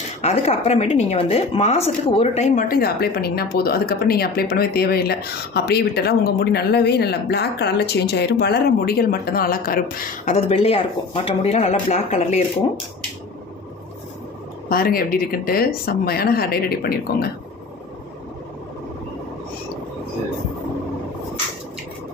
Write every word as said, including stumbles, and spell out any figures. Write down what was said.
அதுக்கப்புறமேட்டு நீங்கள் வந்து மாதத்துக்கு ஒரு டைம் மட்டும் இதை அப்ளை பண்ணிங்கன்னா போதும். அதுக்கப்புறம் நீங்கள் அப்ளை பண்ணவே தேவையில்லை. அப்படியே விட்டுறலாம். உங்கள் முடி நல்லாவே நல்லா பிளாக் கலரில் சேஞ்ச் ஆயிரும். வளர முடிகள் மட்டும்தான் நல்லா கருப்பு, அதாவது வெள்ளையாக இருக்கும். மற்ற முடியெல்லாம் நல்லா பிளாக் கலர்லேயே இருக்கும். பாருங்கள் எப்படி இருக்குன்ட்டு. செம்மையான hair dye ready பண்ணியிருக்கோங்க.